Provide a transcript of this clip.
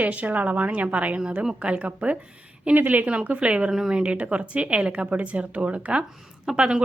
ശേഷമുള്ള അളവാണ് ഞാൻ പറയുന്നത്, 3/4 കപ്പ്. ഇനി ഇതിലേക്ക് നമുക്ക് ഫ്ലേവറിന് വേണ്ടിയിട്ട് കുറച്ച് ഏലക്കാപ്പൊടി ചേർത്ത് കൊടുക്കാം. അപ്പോൾ അതും.